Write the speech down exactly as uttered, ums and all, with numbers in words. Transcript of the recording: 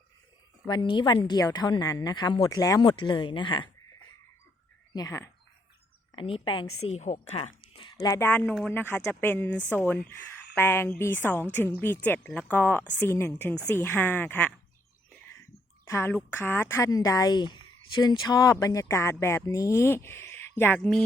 วันนี้วันเดียวเท่านั้นนะคะ หมดแล้วหมดเลยนะคะ เนี่ยค่ะ อันนี้แปลง ซี หก ค่ะ และด้านนู้นนะคะจะเป็นโซนแปลง บี สอง ถึง บี เจ็ด แล้วก็ ซี หนึ่ง ถึง ซี ห้า ค่ะ ถ้าลูกค้าท่านใดชื่นชอบบรรยากาศแบบนี้ อยากมี